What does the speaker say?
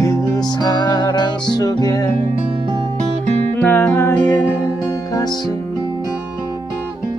그 사랑 속에 나의 가슴.